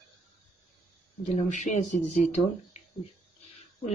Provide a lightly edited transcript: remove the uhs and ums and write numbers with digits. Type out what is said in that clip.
ندير لهم شوية زيت زيتون.